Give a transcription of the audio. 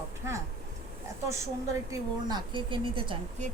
হ্যাঁ, এত সুন্দর একটি ওড়না, কে কে নিতে চান, কে?